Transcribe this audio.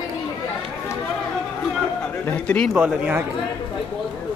बेहतरीन बॉलर यहाँ के।